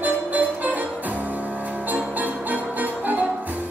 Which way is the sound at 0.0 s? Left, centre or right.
Right.